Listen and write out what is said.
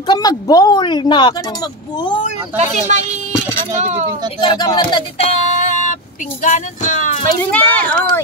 Ka mag-bowl na. Ka nang mag-bowl. Kasi may, ano, Ikargam lang ta dita pingganan ah. May na, oh.